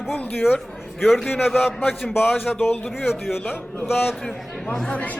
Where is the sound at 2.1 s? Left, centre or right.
Left.